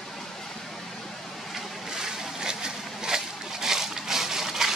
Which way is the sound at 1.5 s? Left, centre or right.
Centre.